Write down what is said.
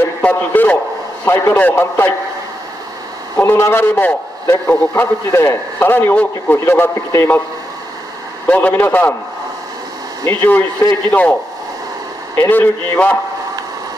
原発ゼロ、再稼働反対、この流れも全国各地でさらに大きく広がってきています。どうぞ皆さん、21世紀のエネルギーは